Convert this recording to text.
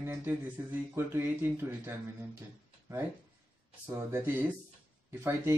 A, this is equal to 8 into determinant A, right? So that is, if I take